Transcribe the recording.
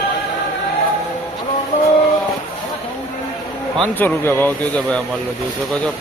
500 રૂપિયા ભાવ થયો છે ભાઈ આ માલનો, જોઈ શકો છો.